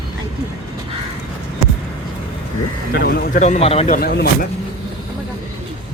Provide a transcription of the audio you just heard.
ചേട്ടാ, ഒന്ന് മാറാം, വണ്ടി പറഞ്ഞേ, ഒന്ന് മാറണേ.